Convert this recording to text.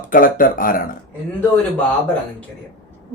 Collector ആരാണ്? എന്തോ ഒരു ബാബറാന്ന് എനിക്കറിയാം.